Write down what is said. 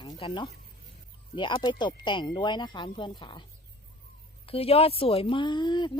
กันเนาะ เดี๋ยวเอาไปตกแต่งด้วยนะคะเพื่อนค่ะ คือยอดสวยมาก